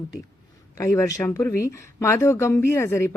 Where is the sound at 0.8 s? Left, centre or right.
Centre.